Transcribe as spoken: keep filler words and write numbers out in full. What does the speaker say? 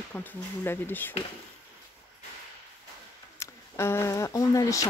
quand vous vous lavez les cheveux. Euh, on a les